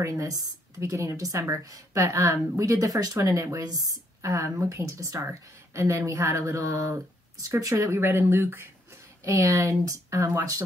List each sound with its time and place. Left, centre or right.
0.0 s speech: right
0.7 s speech: right
9.2 s speech: right